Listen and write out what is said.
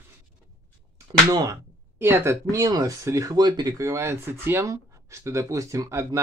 Но этот минус с лихвой перекрывается тем, что, допустим, одна